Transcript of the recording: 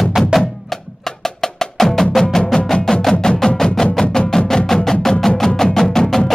(no speech)